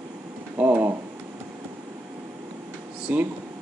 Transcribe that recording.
OO 5.